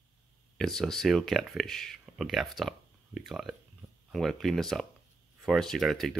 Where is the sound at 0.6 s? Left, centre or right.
Centre.